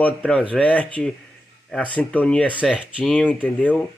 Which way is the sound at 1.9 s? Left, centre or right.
Left.